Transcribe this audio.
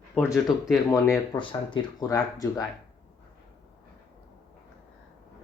পর্যটকদের মনের প্রশান্তির খোরাক যোগায়।